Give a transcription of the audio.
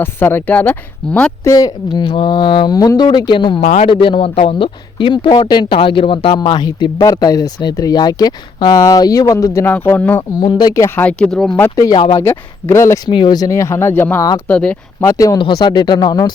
ಸರ್ಕಾರ ಮತ್ತೆ ಮುಂದೂಡಿಕೆಯನ್ನು ಮಾಡಿದೆ ಅನ್ನುವಂಥ ಒಂದು ಇಂಪಾರ್ಟೆಂಟ್ ಆಗಿರುವಂಥ ಮಾಹಿತಿ ಬರ್ತಾ ಇದೆ ಸ್ನೇಹಿತರೆ. ಯಾಕೆ ಈ ಒಂದು ದಿನಾಂಕವನ್ನು ಮುಂದಕ್ಕೆ ಹಾಕಿದ್ರು, ಮತ್ತೆ ಯಾವಾಗ ಗೃಹಲಕ್ಷ್ಮಿ ಯೋಜನೆಯ ಹಣ ಜಮಾ ಆಗ್ತದೆ, ಮತ್ತೆ ಒಂದು ಹೊಸ ಡೇಟನ್ನು ಅನೌನ್ಸ್.